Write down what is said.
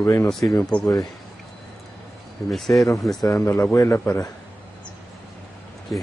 Rubén nos sirve un poco de mesero, le está dando a la abuela para que.